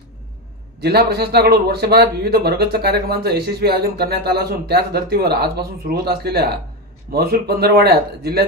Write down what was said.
जिल्हा प्रशासनाकडून वर्षभरात विविध भरगच्च कार्यक्रमांचं यशस्वी आयोजन करण्यात आलं असून त्याच धर्तीवर आजपासून सुरू होत असलेल्या महसूल पंधरवाड्यात जिल्ह्यात.